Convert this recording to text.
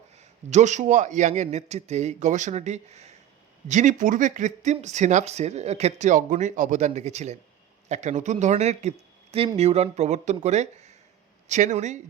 Joshua ইয়াংয়ের নেতৃত্বে এই গবেষণাটি, যিনি পূর্বে কৃত্রিম সিনাপসের ক্ষেত্রে অগ্রণী অবদান রেখেছিলেন। একটা নতুন ধরনের কৃত্রিম নিউরন প্রবর্তন করেছেন উনি।